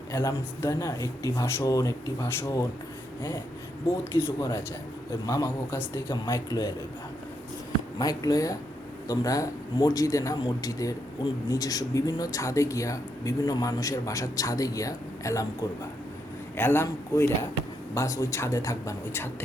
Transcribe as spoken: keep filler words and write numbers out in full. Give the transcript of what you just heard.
Alarm দেয় না, একটি ভাষণ একটি ভাষণ, হ্যাঁ, বহুত কিছু করা যায়। ওই মামাগো কাছ থেকে মাইক লইয়া লইবা, মাইক লইয়া তোমরা মসজিদে না, মসজিদের নিজস্ব বিভিন্ন ছাদে গিয়া, বিভিন্ন মানুষের বাসার ছাদে গিয়া অ্যালার্ম করবা। অ্যালার্ম কইরা বাস ওই ছাদে থাকবা না, ওই ছাদ।